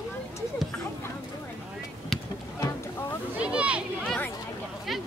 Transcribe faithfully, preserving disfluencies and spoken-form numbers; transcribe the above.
I found one. Down to all the.